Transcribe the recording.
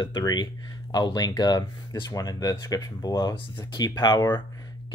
The three. I'll link this one in the description below. This is the Keeppower.